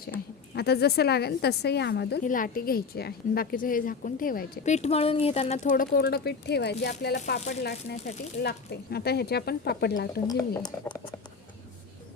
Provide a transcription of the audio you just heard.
आहे. आता जसं लागेल तसं यामधून ही लाटी घ्यायची आहे. बाकीचं हे झाकून ठेवायचे. पीठ मळून घेताना थोडं कोरडं पीठ ठेवायचे, जे आपल्याला पापड लाटण्यासाठी लागते. आता ह्याचे आपण पापड लाटून घेऊया.